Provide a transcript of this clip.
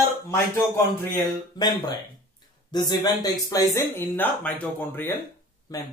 Mitochondrial membrane. This event takes place in inner mitochondrial membrane.